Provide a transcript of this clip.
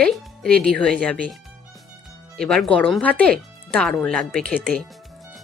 Ready হয়ে যাবে। এবার গরম ভাতে দারুণ লাগবে খেতে।